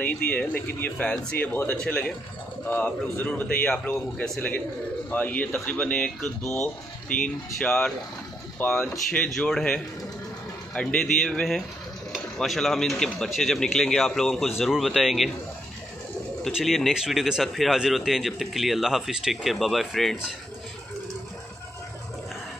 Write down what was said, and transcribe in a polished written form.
नहीं दिए हैं, लेकिन ये फैंसी है, बहुत अच्छे लगे। आप लोग ज़रूर बताइए आप लोगों को कैसे लगे। ये तकरीबन 1 2 3 4 5 6 जोड़ हैं, अंडे दिए हुए हैं माशाल्लाह। हम इनके बच्चे जब निकलेंगे आप लोगों को ज़रूर बताएंगे। तो चलिए नेक्स्ट वीडियो के साथ फिर हाजिर होते हैं। जब तक के लिए अल्लाह हाफिज़, take care, bye bye friends.